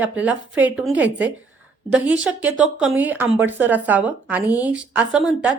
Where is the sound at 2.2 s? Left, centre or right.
Centre.